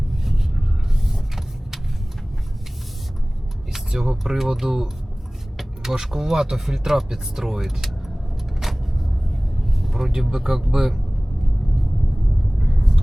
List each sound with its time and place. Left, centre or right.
0.1 s a sound: centre
1.0 s vehicle: centre
3.7 s a sound: centre
4.5 s speech: centre
5.9 s speech: centre
8.6 s a sound: centre
9.6 s vehicle: centre
10.1 s speech: centre
12.5 s vehicle: centre